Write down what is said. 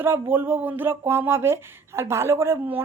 বলবো বন্ধুরা কম হবে। আর ভালো করে।